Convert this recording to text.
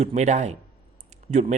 หยุดไม่ได้ หยุดไม่